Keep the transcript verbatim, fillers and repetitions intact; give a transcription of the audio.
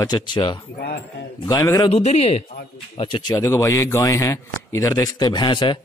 अच्छा अच्छा, गाय वगैरह दूध दे रही है? अच्छा अच्छा, देखो भाई ये गाय है, इधर देख सकते हैं भैंस है।